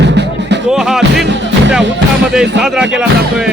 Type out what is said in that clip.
तो हा दिन मोठ्या उत्साहामध्ये साजरा केला जातोय.